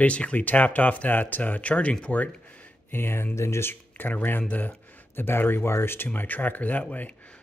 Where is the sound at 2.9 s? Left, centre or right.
Left.